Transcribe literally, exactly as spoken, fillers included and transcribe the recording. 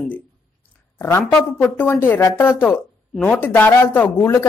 రంపపు పొట్టు వంటి రెట్టలతో నోటి దారాలతో గూళ్ళు.